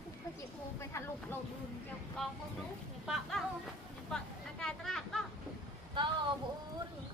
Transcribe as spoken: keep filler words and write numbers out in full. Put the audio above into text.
เขาจีปูไปทันลูกเราดูเจ้า ลองเบิ่งดูนี่ปะบ้านี่ปะอากาศตลาดบ้า ก็บุญ.